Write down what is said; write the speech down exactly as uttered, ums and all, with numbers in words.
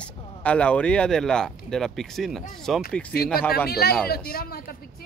A la orilla de la, de la piscina. Son piscinas abandonadas.